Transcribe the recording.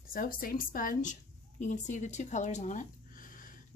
So same sponge. You can see the two colors on it.